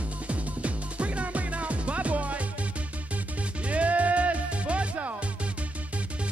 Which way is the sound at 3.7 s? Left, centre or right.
Right.